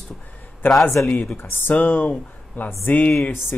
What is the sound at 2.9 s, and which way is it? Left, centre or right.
Speech, left.